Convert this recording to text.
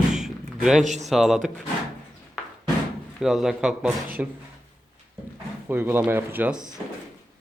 Direnç sağladık. Birazdan kalkması için uygulama yapacağız.